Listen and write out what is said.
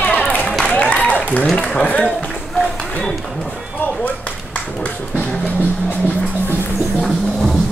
You think? Crosscut? Yeah, why not? What's the worst that can happen?